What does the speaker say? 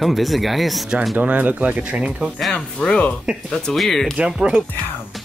Come visit, guys. John, don't I look like a training coach? Damn, for real. That's weird. A jump rope. Damn.